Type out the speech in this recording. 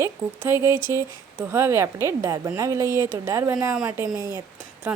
Cook થઈ ગઈ છે. તો હવે આપણે દાળ બનાવી લઈએ. તો દાળ બનાવવા માટે મેં અહીંયા 3